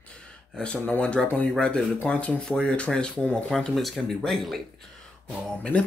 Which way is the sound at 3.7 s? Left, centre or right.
Centre.